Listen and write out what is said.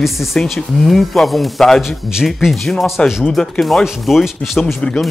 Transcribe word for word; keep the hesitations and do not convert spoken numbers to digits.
Ele se sente muito à vontade de pedir nossa ajuda, porque nós dois estamos brigando.